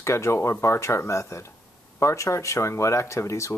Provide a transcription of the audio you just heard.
Schedule or Barchart method. Bar chart showing what activities will